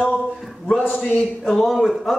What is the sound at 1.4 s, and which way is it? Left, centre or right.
Speech, centre.